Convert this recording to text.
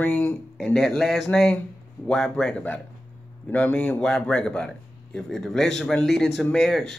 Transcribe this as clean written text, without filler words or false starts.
Ring and that last name, why brag about it? You know what I mean? Why brag about it? If the relationship ain't leading to marriage,